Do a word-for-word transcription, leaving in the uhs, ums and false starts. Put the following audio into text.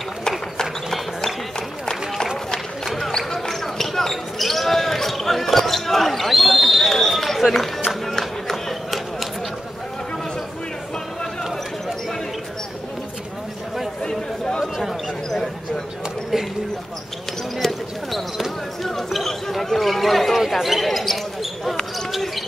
Sorry. Mirá qué bombón, todo tarde.